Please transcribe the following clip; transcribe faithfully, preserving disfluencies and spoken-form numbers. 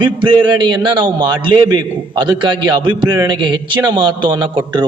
ಅಭಿಪ್ರೇರಣೆಯನ್ನು ನಾವು ಮಾಡಲೇಬೇಕು. ಅದಕ್ಕಾಗಿ ಅಭಿಪ್ರೇರಣೆಗೆ ಹೆಚ್ಚಿನ ಮಹತ್ವವನ್ನು ಕೊಟ್ಟಿರುವ.